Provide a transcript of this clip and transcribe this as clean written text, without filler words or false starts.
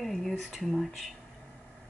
I use too much.